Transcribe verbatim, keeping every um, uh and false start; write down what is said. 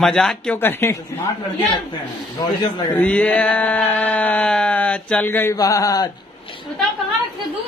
मजाक क्यों करें? स्मार्ट लड़के लगते हैं, गॉर्जियस लग रहे हैं। ये चल गई बात। बताओ कहाँ रखे दूँ?